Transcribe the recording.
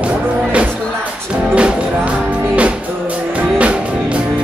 Wonder what it's like to know that I need the real.